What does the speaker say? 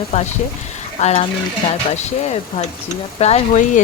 পাশে, আর আমি তার পাশে ভাজছি। প্রায় হয়েই।